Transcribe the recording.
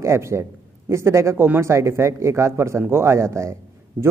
Upset. इस तरह का common side effect एक आध पर्सन को आ जाता है। जो।